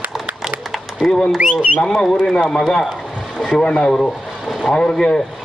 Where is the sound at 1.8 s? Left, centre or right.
Centre.